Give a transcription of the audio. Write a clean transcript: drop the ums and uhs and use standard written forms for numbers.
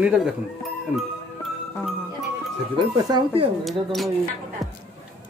ଏଇଟା ବି ଦେଖନ୍ତୁ ଏମିତି। ସେଥିପାଇଁ ପଇସା ହେଉଛି ଆଉ। ଏଇଟା ତମେ।